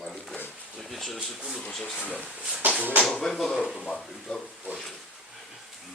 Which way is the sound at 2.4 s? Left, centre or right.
Right.